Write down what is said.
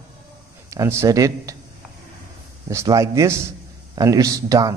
and set it just like this, and it's done.